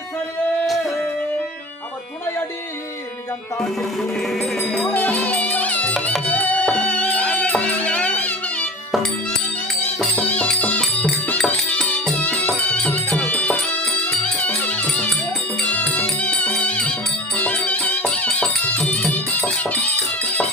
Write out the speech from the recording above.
அவர் துணையடி நிஜம் தான்.